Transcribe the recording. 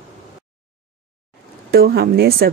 तो हमने सब।